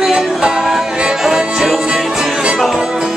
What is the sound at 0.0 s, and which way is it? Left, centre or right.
Music, centre.